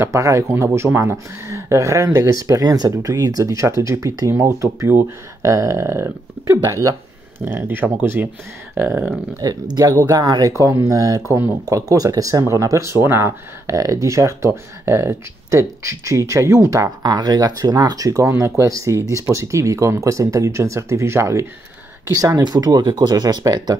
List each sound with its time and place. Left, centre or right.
0.0 s speech: right
7.3 s speech: right
9.4 s speech: right
10.6 s speech: right
13.7 s speech: right
17.0 s speech: right